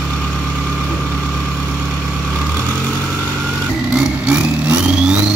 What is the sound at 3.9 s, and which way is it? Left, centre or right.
Vehicle, centre.